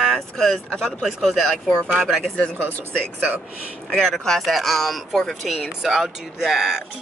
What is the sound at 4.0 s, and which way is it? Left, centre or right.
Speech, centre.